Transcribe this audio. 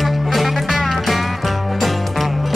(no speech)